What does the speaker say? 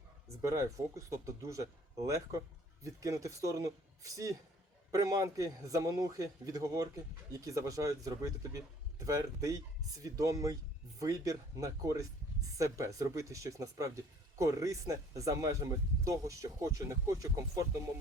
Збирай фокус, тобто дуже легко відкинути в сторону всі приманки, заманухи, відговорки, які заважають зробити тобі твердий, свідомий вибір на користь себе, зробити щось насправді корисне за межами того, що хочу, не хочу, комфортно.